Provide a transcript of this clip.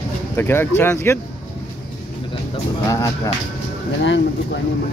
Tagaag chance gid. Naa ka. Ganahan man ko ani mga.